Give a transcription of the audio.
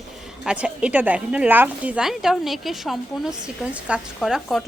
আচ্ছা, এটা দেখেন, লাভ ডিজাইন, এটাও নেকের সম্পূর্ণ সিকোয়েন্স কাজ করা, কটন।